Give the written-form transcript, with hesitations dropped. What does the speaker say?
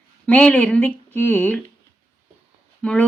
மேலிருந்து கீழ் முழு.